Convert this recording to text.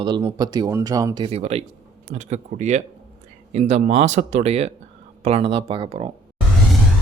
முதல் 31ஆம் தேதி வரை இருக்கக்கூடிய இந்த மாதத்துடைய பலனை தான் பார்க்க போகிறோம்.